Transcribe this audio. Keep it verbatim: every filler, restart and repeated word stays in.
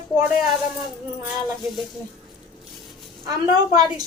পরে আর আমার মায়া লাগে দেখলে। আমরাও পারি।